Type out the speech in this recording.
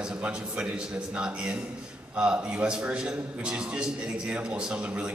Has a bunch of footage that's not in the US version, which is just an example of some of the really